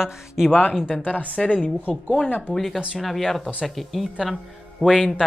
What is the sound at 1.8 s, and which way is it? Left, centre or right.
Speech, left.